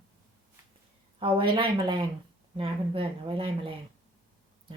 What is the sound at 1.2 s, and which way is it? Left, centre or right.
Speech, right.